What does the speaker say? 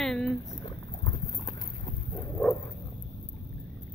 Friends.